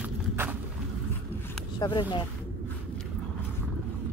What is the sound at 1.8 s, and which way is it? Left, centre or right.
Speech, centre.